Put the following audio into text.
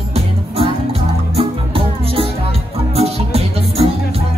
In a fight, I won't you stop pushing and squeezing.